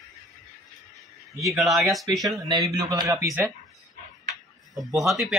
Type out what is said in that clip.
ये गला आ गया special navy blue colour का पीस है और बहुत ही प्यारा।